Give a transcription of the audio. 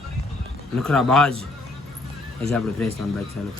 નખરા બાજ. હજી આપણે ફ્રેશ થવાનું બાકી. ચાલો.